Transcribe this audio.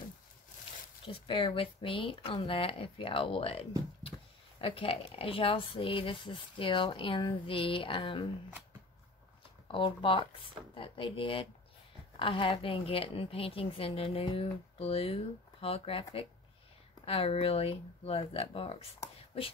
Just bear with me on that if y'all would. Okay, as y'all see, this is still in the old box that they did. I have been getting paintings in the new blue holographic. I really love that box. Wish